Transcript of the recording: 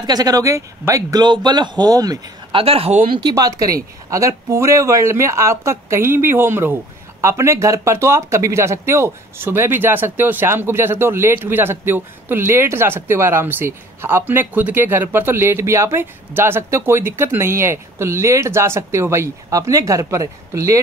कैसे करोगे भाई? ग्लोबल होम, अगर होम की बात करें, अगर पूरे वर्ल्ड में आपका कहीं भी होम रहो, अपने घर पर तो आप कभी भी जा सकते हो, सुबह भी जा सकते हो, शाम को भी जा सकते हो, लेट भी जा सकते हो, तो लेट जा सकते हो आराम से अपने खुद के घर पर, तो लेट भी आप जा सकते हो, कोई दिक्कत नहीं है, तो लेट जा सकते हो भाई अपने घर पर, तो लेट।